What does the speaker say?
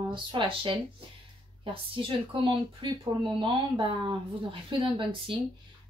sur la chaîne. Car si je ne commande plus pour le moment, ben, vous n'aurez plus d'unboxing.